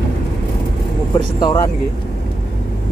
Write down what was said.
Nguber setoran iki.